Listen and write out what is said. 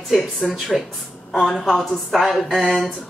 Tips and tricks on how to style and